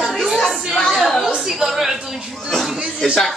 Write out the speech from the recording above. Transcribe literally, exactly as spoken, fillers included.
La música. Exacto.